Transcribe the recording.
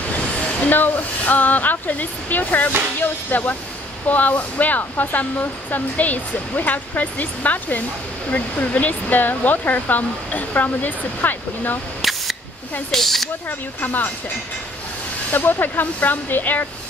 After this filter we used for our well for some days, we have to press this button to release the water from this pipe. You can see water will come out. The water comes from the air.